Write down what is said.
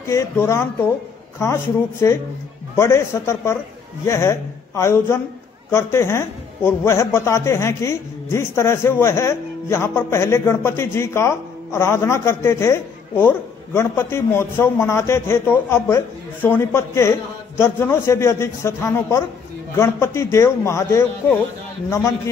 के दौरान तो खास रूप से बड़े स्तर पर यह आयोजन करते हैं। और वह बताते हैं कि जिस तरह से वह यहाँ पर पहले गणपति जी का आराधना करते थे और गणपति महोत्सव मनाते थे, तो अब सोनीपत के दर्जनों से भी अधिक स्थानों पर गणपति देव महादेव को नमन किया।